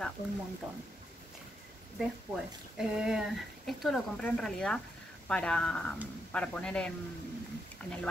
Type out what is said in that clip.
Un montón. Después, esto lo compré en realidad para poner en el